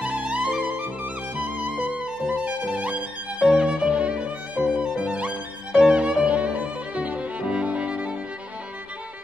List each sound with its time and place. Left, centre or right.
0.0 s music: right
3.9 s violin: right